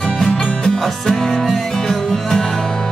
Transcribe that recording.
Our second anchor line.